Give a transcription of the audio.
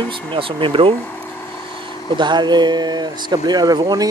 Hus, alltså min bror. Och det här ska bli övervåningen.